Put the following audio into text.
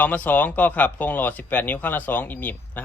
ต่อมา 2 ก็ขับโครงหล่อ 18 นิ้วข้างละ 2 อิ่มๆนะ